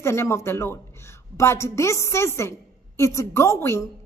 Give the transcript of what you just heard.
The name of the Lord. But this season, it's going.